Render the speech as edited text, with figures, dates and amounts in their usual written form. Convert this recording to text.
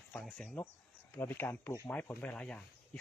ฟังเสียงนก เรามีการปลูกไม้ผลไว้หลายอย่างอีก